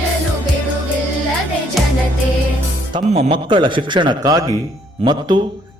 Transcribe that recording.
ಬಿಡುವಿಲ್ಲದೆ ಜನತೆ. ತಮ್ಮ ಮಕ್ಕಳ ಶಿಕ್ಷಣಕ್ಕಾಗಿ ಮತ್ತು